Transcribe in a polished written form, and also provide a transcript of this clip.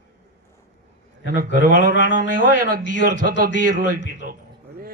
એનો ઘરવાળો રાણો નહીં હોય, એનો દિયોર થતો દિયર લોહી પીતો હતો.